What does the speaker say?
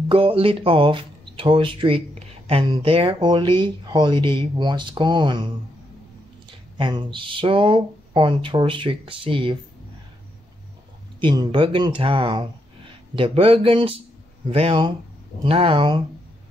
Got rid of Torstrick and their only holiday was gone. And so on Torstrick's Eve in Bergen Town, the Bergens well now.